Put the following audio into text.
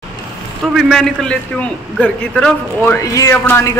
तो भी मैं निकल लेती हूँ घर की तरफ और ये अपना निकल।